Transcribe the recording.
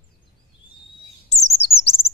(no speech)